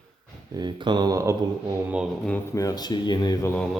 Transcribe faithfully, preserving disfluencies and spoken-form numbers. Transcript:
E, kanala abunə olmağı unutmayaq ki, yeni ev alanlar.